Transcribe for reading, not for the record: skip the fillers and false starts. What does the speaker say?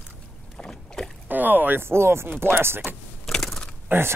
Oh, it flew off the plastic. That's